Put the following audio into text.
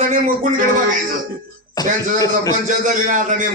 नेमकं कुणीकडे बघायचं? त्यांचं जरा पंचायत झाली ना आता नेमकं.